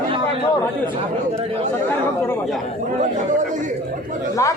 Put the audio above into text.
Lakh.